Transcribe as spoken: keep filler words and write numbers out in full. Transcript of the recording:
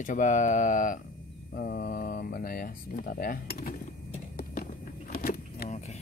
Coba eh, mana ya, sebentar ya. Oke.